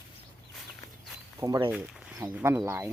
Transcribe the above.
ผมบ่ได้ให้มันหลาย